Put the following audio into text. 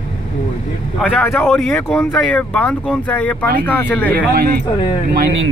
अच्छा, और ये कौन सा, ये बांध कौन सा है, ये पानी कहाँ से ले रहे हैं? माइनिंग।